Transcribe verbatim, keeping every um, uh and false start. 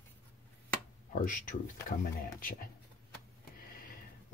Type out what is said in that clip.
Harsh truth coming at you.